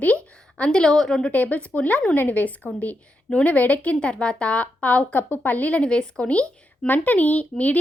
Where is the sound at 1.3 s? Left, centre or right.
Left.